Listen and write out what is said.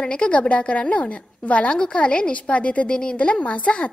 එක ගබඩා කරන්න ඕන. වළංගු කාලය නිෂ්පාදිත දිනේ ඉඳලා මාස